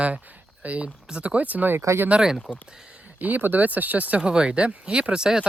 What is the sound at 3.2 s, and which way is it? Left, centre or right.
Speech, right.